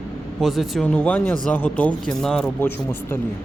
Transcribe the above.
Позиціонування заготовки на робочому столі.